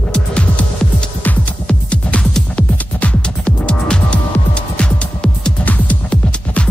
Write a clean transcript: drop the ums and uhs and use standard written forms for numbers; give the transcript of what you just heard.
(no speech)